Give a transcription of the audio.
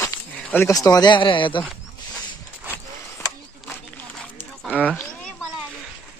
Alik kosto ong·ade are ayo to.